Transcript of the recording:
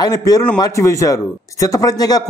ఆయన పేరును మార్చివేశారు. స్థితప్రజ్ఞగా.